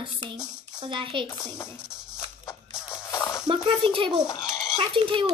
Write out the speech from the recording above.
Sing, because I hate singing. My crafting table! Crafting table!